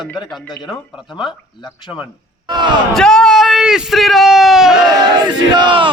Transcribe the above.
అందరికి అందజేయడం ప్రథమ లక్ష్యం అండి. జై శ్రీరామ్.